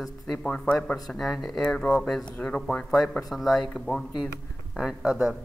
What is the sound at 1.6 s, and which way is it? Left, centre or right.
Speech, centre.